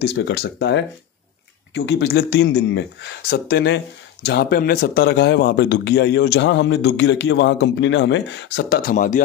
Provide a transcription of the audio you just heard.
पे कर सकता है, क्योंकि पिछले 3 दिन में सत्ते ने जहाँ पे हमने सत्ता रखा है वहाँ पे दुग्गी आई है और जहाँ हमने दुग्गी रखी है वहाँ कंपनी ने हमें सत्ता थमा दिया।